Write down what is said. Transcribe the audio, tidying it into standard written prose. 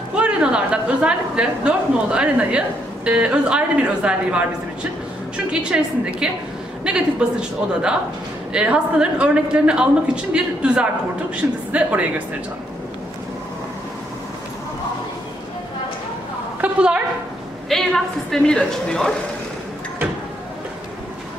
Bu arenalardan özellikle 4 nolu arenayı ayrı bir özelliği var bizim için. Çünkü içerisindeki negatif basınçlı odada hastaların örneklerini almak için bir düzen kurduk. Şimdi size orayı göstereceğim. Kapılar airlock sistemiyle açılıyor.